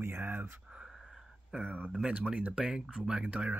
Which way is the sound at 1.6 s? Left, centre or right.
Right.